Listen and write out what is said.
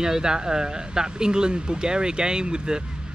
You know, that England-Bulgaria game with the